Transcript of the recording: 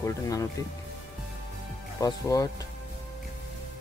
Golden Nanotech, password.